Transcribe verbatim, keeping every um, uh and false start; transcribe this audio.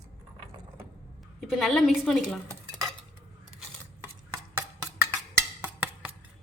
இப்போ நல்லா மிக்ஸ் பண்ணிக்கலாம்.